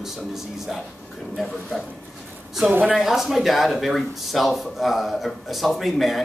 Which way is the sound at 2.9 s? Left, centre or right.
Centre.